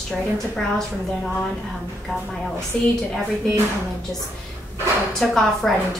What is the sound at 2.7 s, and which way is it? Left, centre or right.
Speech, centre.